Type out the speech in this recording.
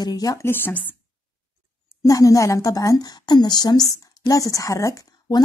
للشمس. نحن نعلم طبعا أن الشمس لا تتحرك.